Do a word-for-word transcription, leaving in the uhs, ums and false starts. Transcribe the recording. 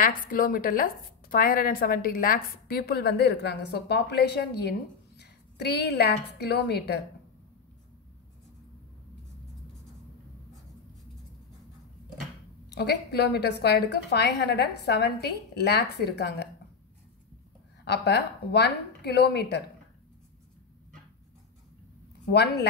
Lakhs கிலோமீட்டரில் five hundred and seventy lakhs people வந்து இருக்கிறாங்க. So population in three lakhs kilometre, okay, kilometre ஸ்கொயருக்கு five hundred and seventy lakhs இருக்காங்க. அப்போ one kilometre one.